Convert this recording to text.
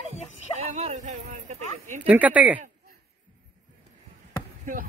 Enkate ge.